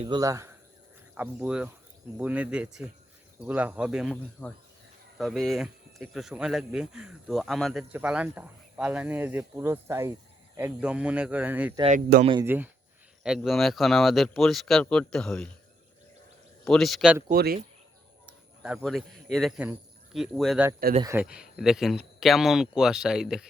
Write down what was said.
এগুলা আব্বু বুনে দিয়েছে, এগুলা হবে মনে হয়, তবে একটু সময় লাগবে। তো আমাদের যে পালানটা, পালানের যে পুরো সাইজ একদম মনে করেন এটা একদম এই যে একদম এখন আমাদের পরিষ্কার করতে হবে। পরিষ্কার করে তারপরে এ দেখেন কি ওয়েদারটা দেখায়, দেখেন কেমন কুয়াশায় দেখেন।